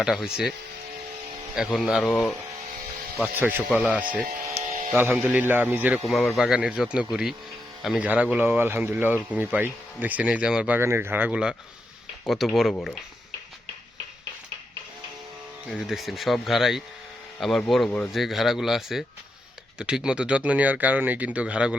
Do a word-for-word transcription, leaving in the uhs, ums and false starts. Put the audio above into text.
কাটা হয়েছে, এখন আরও পাঁচ ছয়শো কলা আছে। তো আলহামদুলিল্লাহ আমি যেরকম আমার বাগানের যত্ন করি, আমি ঘাড়াগুলাও আলহামদুলিল্লাহ ওরকমই পাই। দেখছেন এই যে আমার বাগানের ঘাড়াগুলা কত বড় বড়, এই যে দেখছেন সব ঘাড়াই আমার বড় বড়। যে ঘাড়াগুলো আছে তো ঠিকমতো যত্ন নেওয়ার কারণে কিন্তু ঘাড়াগুলো।